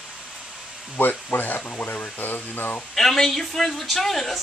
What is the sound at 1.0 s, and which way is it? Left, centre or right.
Speech, left.